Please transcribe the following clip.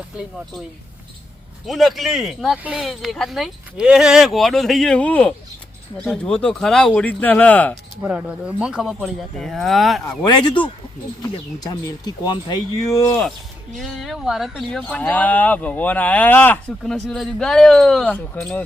નકલી નોટો એ. હું નકલી? નકલી દેખાત નહીં. એ ગોડો થઈ ગયો હું. તું જો તો ખરા, ઓરિજિનલ. બરાબર, મને ખબર પડી જતા. યાર, આગળ આવજે તું. લે ગુજા મેલકી કોમ થઈ ગયો. એ મારે તો રિયો પણ આયા ભગવાન આયા. સુખનો સૂરજ ઉગાડ્યો. સુખનો.